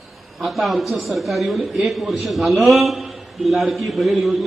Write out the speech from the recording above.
आता आमचं सरकार येऊन एक वर्ष झालं, लाडकी बहीण योजना.